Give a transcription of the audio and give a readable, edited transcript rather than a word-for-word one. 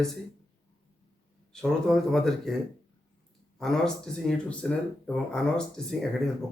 সর্বপ্রথম আমি তোমাদেরকে আনোয়ার্স teaching YouTube channel এবং আনোয়ার্স টিচিং একাডেমির পক্ষ।